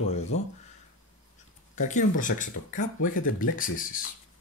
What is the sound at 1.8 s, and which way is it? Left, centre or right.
Speech, left.